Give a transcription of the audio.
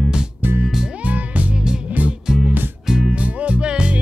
Hey, oh, baby.